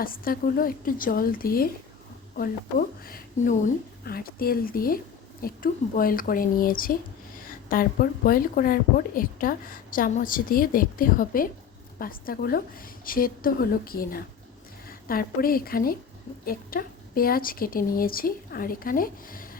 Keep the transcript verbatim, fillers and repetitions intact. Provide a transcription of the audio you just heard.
পাস্তাগুলো একটু জল দিয়ে, অল্প নুন আর তেল দিয়ে একটু বয়েল করে নিয়েছি। তারপর বয়েল করার পর একটা চামচ দিয়ে দেখতে হবে পাস্তাগুলো সেদ্ধ হলো কি না। তারপরে এখানে একটা পেঁয়াজ কেটে নিয়েছি আর এখানে।